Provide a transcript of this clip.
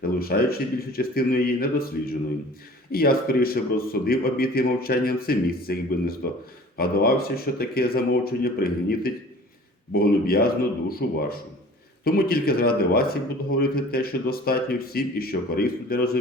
Залишаючи більшу частину її недослідженою. І я скоріше б розсудив обійти мовчанням це місце, якби не здогадувався, що таке замовчення пригнітить боголюб'язну душу вашу. Тому тільки заради вас я буду говорити те, що достатньо всім і що корисно для розуміння.